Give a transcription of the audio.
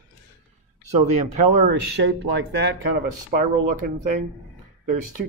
So the impeller is shaped like that, kind of a spiral looking thing. There's two